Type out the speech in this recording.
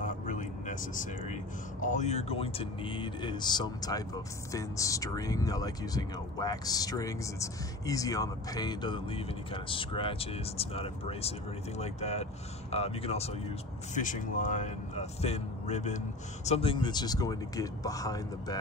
Not really necessary. All you're going to need is some type of thin string. I like using a wax strings. It's easy on the paint, doesn't leave any kind of scratches, it's not abrasive or anything like that. You can also use fishing line, a thin ribbon, something that's just going to get behind the